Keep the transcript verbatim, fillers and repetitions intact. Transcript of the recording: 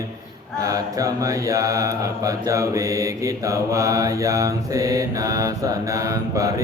อัจฉมยาอปจเวคิตวายังเสนาสนังปริ